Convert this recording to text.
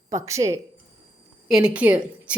പക്ഷേ എനിക്ക്.